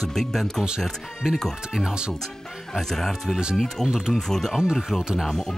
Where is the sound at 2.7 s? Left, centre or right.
Centre.